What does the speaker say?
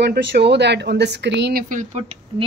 Want to show that on the screen if you'll put.